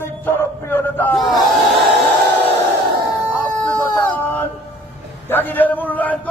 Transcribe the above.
জনপ্রিয় নেতা। আপনি তো চান ত্যাগীদের মূল্যায়ন।